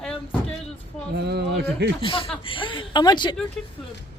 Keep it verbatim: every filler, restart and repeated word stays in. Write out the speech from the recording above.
I am scared as fuck. No, no, no, okay. Ama ç- Do kickflip.